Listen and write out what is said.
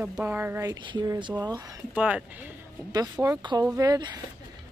A bar right here as well. But before COVID,